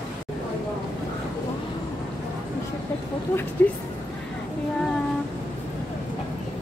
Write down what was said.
Wow, we should take photo of this. Yeah.